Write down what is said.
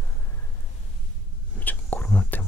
요즘 코로나 때문에.